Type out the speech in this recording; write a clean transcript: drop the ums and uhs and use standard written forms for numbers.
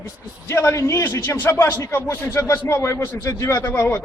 Сделали ниже, чем шабашников 88 и 89 года.